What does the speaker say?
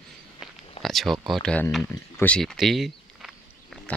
Pak Joko dan Bu Siti.